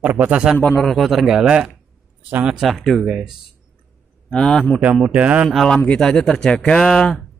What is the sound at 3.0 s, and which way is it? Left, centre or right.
Speech, centre.